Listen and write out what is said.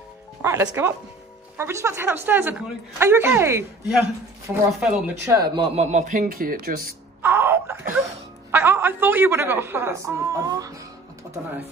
Right, let's go up. Right, we're just about to head upstairs and... Are you okay? Yeah, from where I fell on the chair, my pinky, it just... Oh, no. I thought you would have got hurt. Listen, I don't know.